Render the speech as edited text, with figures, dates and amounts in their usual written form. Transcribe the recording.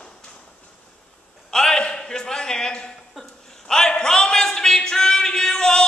Here's my hand. I promise to be true to you all.